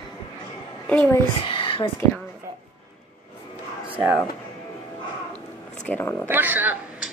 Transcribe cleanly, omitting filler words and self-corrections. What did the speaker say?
Anyways, let's get on with it. So, let's get on with it. What's up?